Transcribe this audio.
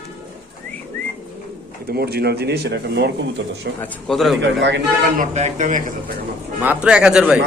একদম অরিজিনাল জিনিস, এটা একটা নর কবুতর দর্শক। আচ্ছা, কত টাকা? লাগে নিতে পারেন নরটা একদম 1000 টাকা মাত্র। মাত্র 1000 ভাই।